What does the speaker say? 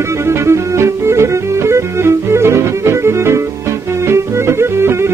(no speech)